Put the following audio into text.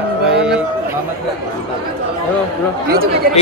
Baik, selamat Kak. Mantap. Halo, bro. Dia juga jadi.